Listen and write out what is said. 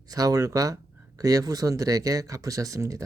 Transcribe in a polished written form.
사울과 그의 후손들에게 갚으셨습니다.